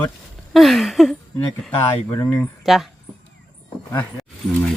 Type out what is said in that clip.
นี่ในกระตายอีกบนนึง จ้ะ มาหน่อไม้